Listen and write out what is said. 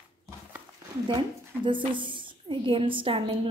Then this is again standing.